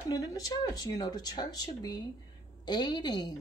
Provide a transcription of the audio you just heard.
In the church, you know, the church should be aiding.